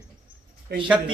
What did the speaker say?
36۔